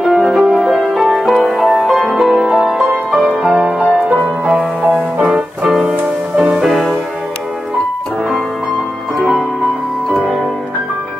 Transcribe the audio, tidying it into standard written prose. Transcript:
(no speech)